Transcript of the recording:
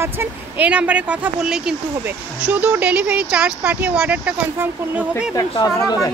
পাচ্ছেন, এই নাম্বারে কথা বললেই কিন্তু হবে। শুধু ডেলিভারি চার্জ পাঠিয়ে অর্ডারটা কনফার্ম করলে হবে এবং সারা।